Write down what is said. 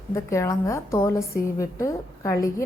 இந்த கிழங்க தோலை சீவிட்டு கழுகி.